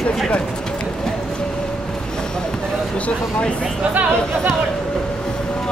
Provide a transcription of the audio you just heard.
吉田さんナイス。